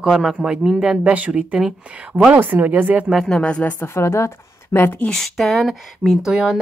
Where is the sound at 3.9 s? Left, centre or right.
Left.